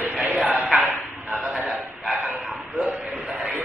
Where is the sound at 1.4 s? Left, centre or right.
Centre.